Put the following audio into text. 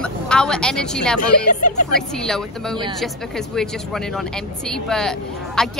Our energy level is pretty low at the moment just because we're just running on empty, but I